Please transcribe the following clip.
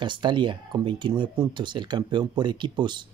Castalia con 29 puntos, el campeón por equipos.